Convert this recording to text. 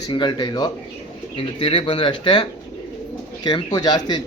Single tail. ಇನ್ನು ತಿರಿ ಬಂದರೆ ಅಷ್ಟೇ, ಕೆಂಪು ಜಾಸ್ತಿ.